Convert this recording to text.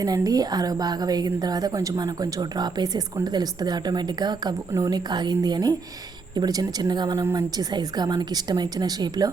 అండి. బాగా వేగిన తర్వాత కొంచెం మనం కొంచెం డ్రాప్ వేసేసుకుంటే తెలుస్తుంది ఆటోమేటిక్గా నూనె కాగింది అని. ఇప్పుడు చిన్న చిన్నగా మనం మంచి సైజ్గా మనకి ఇష్టమైన షేప్లో.